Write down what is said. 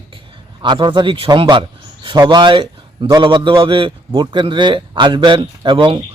18 তারিখ সোমবার সবাই দলবদ্ধভাবে ভোট কেন্দ্রে আসবেন এবং।